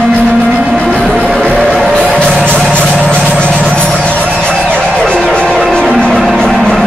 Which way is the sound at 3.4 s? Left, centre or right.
Centre.